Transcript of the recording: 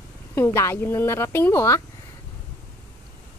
Ang layo ng narating mo ah.